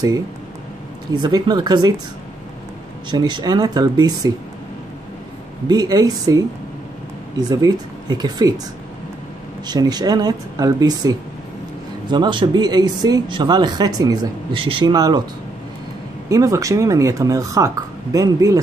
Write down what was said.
היא זווית מרכזית שנשענת על BC. BAC היא זווית היקפית שנשענת על BC. זה אומר ש-BAC שווה לחצי מזה, ל-60 מעלות. אם מבקשים ממני את המרחק בין B.